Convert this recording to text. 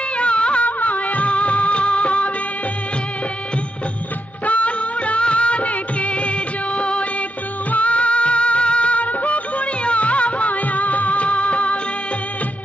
માયા. કાનુડાને કેજો એક વાર ગોકુળિયા માયા.